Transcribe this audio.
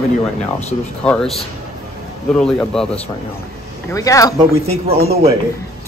Avenue right now, so there's cars literally above us right now. Here we go. But we think we're on the way.